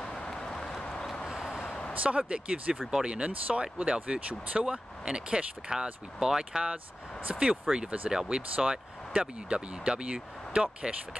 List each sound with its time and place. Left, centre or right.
0.0 s vehicle: centre
1.3 s vehicle: centre
1.6 s a sound: left
2.0 s speech: right
3.3 s speech: right
3.7 s speech: right
7.7 s speech: centre
8.1 s speech: centre